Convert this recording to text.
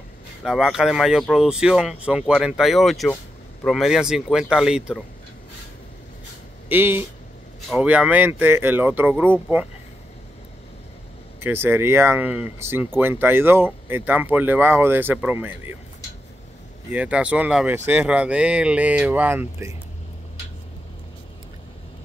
La vaca de mayor producción son 48, promedian 50 litros. Y obviamente el otro grupo, que serían 52, están por debajo de ese promedio. Y estas son las becerras de Levante.